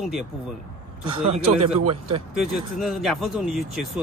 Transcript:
重点部分，就是一个重点部位，对。对，就只能2分钟你就结束。